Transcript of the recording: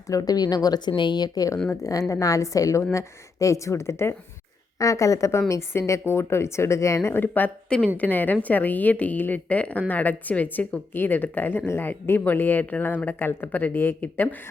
അതിലോട്ട് വീണ്ടും കുറച്ച് നെയ്യൊക്കെ ഒന്ന് അതിന്റെ നാല് സൈഡിലും ഒന്ന് തേച്ച് കൊടുത്തിട്ട് ആ കലത്തപ്പം മിക്സിന്റെ കൂട്ടൊഴിച്ച് കൊടുക്കുകയാണ്. ഒരു 10 മിനിറ്റ് നേരം ചെറിയ തീയിലിട്ട് ഒന്ന് അടച്ച് വെച്ച് കുക്ക് ചെയ്തെടുത്താൽ നല്ല അടിപൊളിയായിട്ടുള്ള നമ്മുടെ കലത്തപ്പം റെഡിയായി കിട്ടും.